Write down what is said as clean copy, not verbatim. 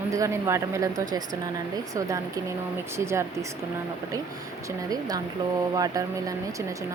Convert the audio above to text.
ముందుగా నేను వాటర్ మెలన్తో చేస్తున్నానండి. సో దానికి నేను మిక్సీ జార్ తీసుకున్నాను ఒకటి చిన్నది. దాంట్లో వాటర్ మెలన్ని చిన్న చిన్న.